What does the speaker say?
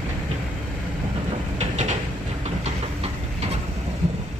(no speech)